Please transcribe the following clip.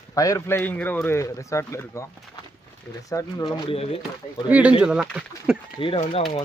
Fire ஃப்ளைங்கிற ஒரு ரெசார்ட்டில் இருக்கோம். ரெசார்ட்னு சொல்ல முடியாது, ஒரு வீடுன்னு சொல்லலாம். வீடை வந்து அவங்க.